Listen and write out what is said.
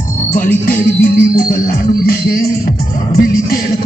வழி தேடி விழி முதல் நானும் இங்கே விழி தேட.